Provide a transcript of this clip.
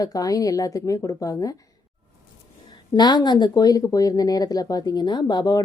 Coin எல்லாத்துக்குமே கொடுப்பாங்க. நாங்கள் அந்த கோயிலுக்கு போயிருந்த நேரத்தில் பார்த்தீங்கன்னா பாபாவோட.